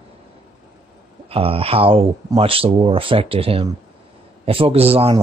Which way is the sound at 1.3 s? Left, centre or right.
Right.